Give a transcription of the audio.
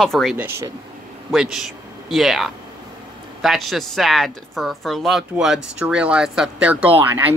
Recovery mission. Which, yeah. That's just sad for loved ones to realize that they're gone. I